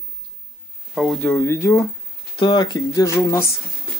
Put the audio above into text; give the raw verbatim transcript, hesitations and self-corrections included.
Аудио, видео. Так, и где же у нас?